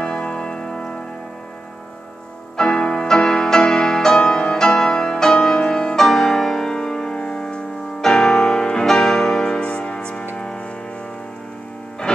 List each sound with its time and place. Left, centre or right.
0.0 s music: centre
2.5 s music: centre